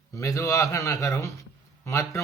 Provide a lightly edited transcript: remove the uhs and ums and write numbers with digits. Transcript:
மெதுவாக நகரும் மற்றும்.